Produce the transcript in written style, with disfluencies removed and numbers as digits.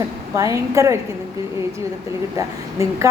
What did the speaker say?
ഭയങ്കരമായിരിക്കും നിങ്ങൾക്ക് ജീവിതത്തിൽ കിട്ടുക. നിങ്ങൾക്ക്.